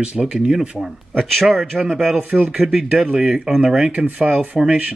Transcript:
Look in uniform. A charge on the battlefield could be deadly on the rank and file formation.